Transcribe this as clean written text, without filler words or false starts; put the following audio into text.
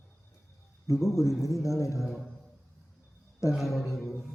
လူပုဂ္ဂိုလ်တွေဝိနည်းနားလည်ထားတော့တန်ဃာတော်တွေကို။